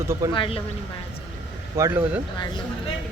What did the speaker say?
तो पण वाढलं म्हणे बाळाचं. वाढलं वजन. वाढलं म्हणे.